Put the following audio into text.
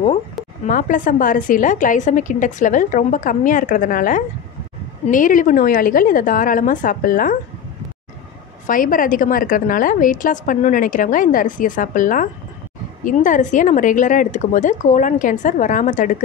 மாப்பிள்ளை சம்பா அரிசியில் glycemic index level ரொம்ப கம்மியாக இருக்கிறதுனால நீரிழிவு நோயாளிகள் இதை தாராளமாக சாப்பிட்லாம். ஃபைபர் அதிகமாக இருக்கிறதுனால வெயிட் லாஸ் பண்ணணும்னு நினைக்கிறவங்க இந்த அரிசியை சாப்பிட்லாம். இந்த அரிசியை நம்ம ரெகுலராக எடுத்துக்கும் போது கோலான் கேன்சர் வராமல் தடுக்குது.